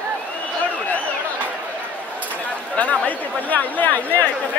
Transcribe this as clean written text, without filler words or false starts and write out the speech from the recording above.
Mic இல்லையா இல்லையா இல்லையா?